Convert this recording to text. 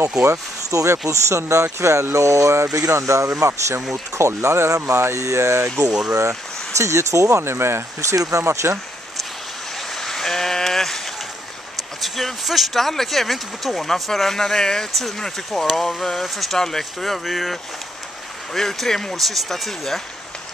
AKF står vi här på söndag kväll och begrundar matchen mot Kolla där hemma i går. 10-2 vann ni med. Hur ser du på den matchen? Jag tycker första halvlek är vi inte på tårna förrän när det är 10 minuter kvar av första halvlek. Då gör vi ju tre mål sista 10.